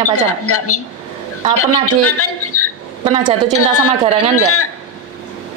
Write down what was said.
Pacar? Enggak, Min. Pernah jatuh cinta sama garangan nggak?